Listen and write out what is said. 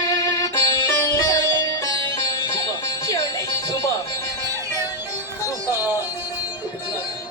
సుమా. ఏమండి? సుమా, సుమా.